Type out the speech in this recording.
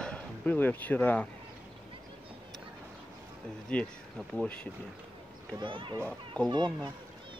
Был я вчера здесь, на площади, когда была колонна.